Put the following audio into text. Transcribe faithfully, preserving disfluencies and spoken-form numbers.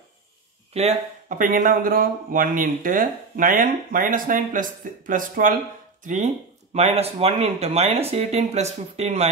Clear? அப்போ இங்கே என்ன வந்துடும்? One into nine minus nine plus plus twelve three minus one into minus eighteen plus fifteen.